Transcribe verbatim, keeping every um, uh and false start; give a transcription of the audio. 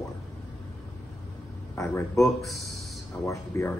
Water. I read books. I watched the B R.